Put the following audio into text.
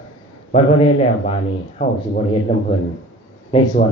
บัดเพิ่นเฮ็ดแล้วบาดนี้ เฮาสิบ่ได้เฮ็ดนำเพิ่น ในส่วน